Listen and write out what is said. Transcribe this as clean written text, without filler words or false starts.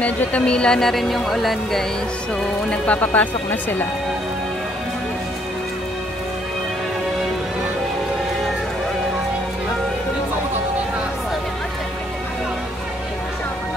Medyo tumila na rin yung ulan, guys. So, nagpapapasok na sila.